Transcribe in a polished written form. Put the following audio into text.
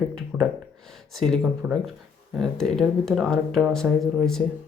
একটি product, silicon product. তো এটার ভিতরে আরেকটা সাইজ রয়েছে।